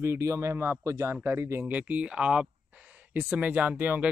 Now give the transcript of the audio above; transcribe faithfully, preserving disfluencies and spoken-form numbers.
Video में हम आपको जानकारी देंगे कि आप इस समय जानते होंगे।